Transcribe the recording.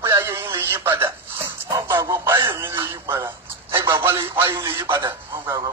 Pé ayé yín lè yí padà? Mo gbàgbọ́ páyé mi lè yí padà. Ẹ gbàgbọ́ pé ayé yín lè yí padà. Mo gbàgbọ́.